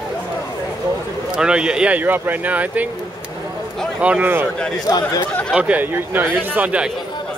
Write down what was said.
Oh no, yeah, you're up right now, I think. Oh no. He's on deck. Okay, you're just on deck.